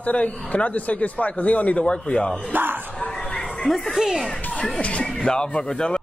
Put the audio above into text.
Today? Can I just take his spot? Because he don't need to work for y'all. Nah. Mr. Ken. Nah, I fuck with y'all.